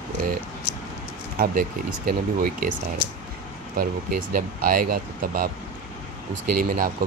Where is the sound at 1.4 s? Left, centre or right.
Right.